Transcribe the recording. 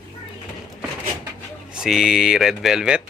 Si Red Velvet.